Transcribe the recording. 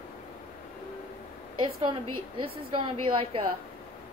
This is gonna be like a.